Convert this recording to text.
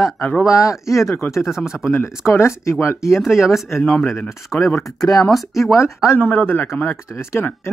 Arroba y entre corchetes vamos a ponerle scores igual y entre llaves el nombre de nuestro scoreboard que creamos igual al número de la cámara que ustedes quieran. En